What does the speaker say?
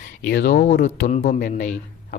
ஏதோ ஒரு துன்பம் என்னை.